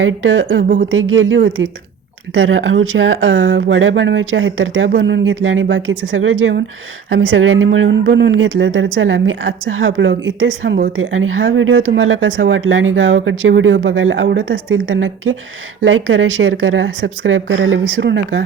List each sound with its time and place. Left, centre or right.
0.0 s a woman's voice: right